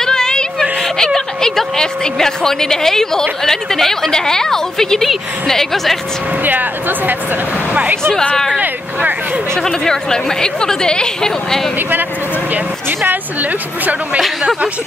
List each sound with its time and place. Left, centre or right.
0.0 s a woman's voice: centre
6.4 s a woman's voice: right
9.5 s a woman's voice: centre
13.0 s a woman's voice: right